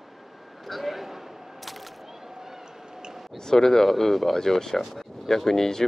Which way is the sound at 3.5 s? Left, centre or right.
Centre.